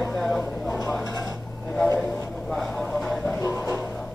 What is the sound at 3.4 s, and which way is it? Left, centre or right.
Music, left.